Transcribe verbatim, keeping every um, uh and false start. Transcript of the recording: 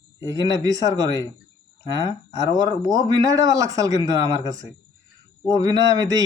এখানে বিচার করে। হ্যাঁ, আর ওর অভিনয়টা ভালো লাগছাল কিন্তু আমার কাছে, অভিনয় আমি দিই।